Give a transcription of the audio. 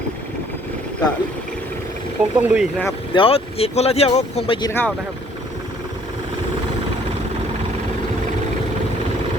ก็ คงต้องลุยนะครับ เดี๋ยวอีกคนละเที่ยวก็คงไปกินข้าวนะครับ